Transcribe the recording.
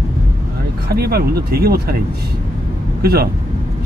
아이, 카니발 운전 되게 못하네, 이씨. 그죠?